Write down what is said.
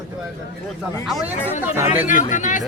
ताब्यात गेले तिकडे.